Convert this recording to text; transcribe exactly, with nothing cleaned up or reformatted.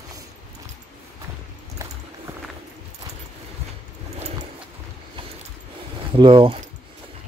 Hello.